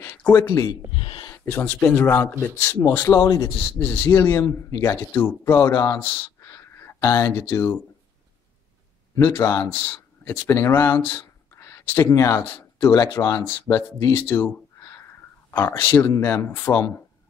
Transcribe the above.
quickly. This one spins around a bit more slowly. This is helium. You got your two protons and your two neutrons. It's spinning around, sticking out two electrons, but these two are shielding them from